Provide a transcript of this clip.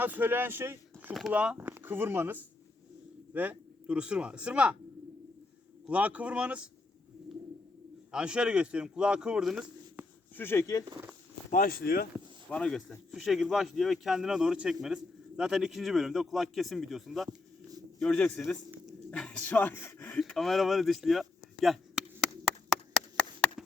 Söylenen şey şu kulağı kıvırmanız ve dur, ısırma, ısırma. Kulağı kıvırmanız. Yani şöyle göstereyim. Kulağı kıvırdınız. Şu şekil başlıyor. Bana göster. Şu şekil başlıyor ve kendine doğru çekmeniz. Zaten ikinci bölümde kulak kesim videosunda göreceksiniz. Şu an kameramanı dişliyor. Gel.